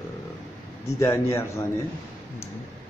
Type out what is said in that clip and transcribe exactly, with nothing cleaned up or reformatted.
Dix dernières années.